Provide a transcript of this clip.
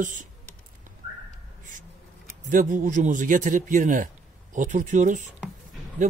Ve bu ucumuzu getirip yerine oturtuyoruz. Ve